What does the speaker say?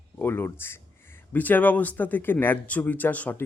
ও লড়ছি। বিচার ব্যবস্থা থেকে ন্যায্য বিচার, সঠিক।